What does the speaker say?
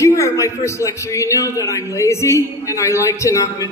You were at my first lecture, you know that I'm lazy and I like to not